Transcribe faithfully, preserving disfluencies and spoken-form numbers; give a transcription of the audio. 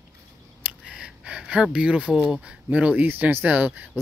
Her beautiful Middle Eastern self was.